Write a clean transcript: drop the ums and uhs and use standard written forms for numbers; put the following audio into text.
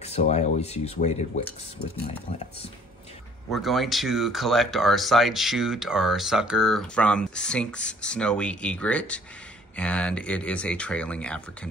So I always use weighted wicks with my plants. We're going to collect our side shoot, our sucker from Sink's Snowy Egret, and it is a trailing African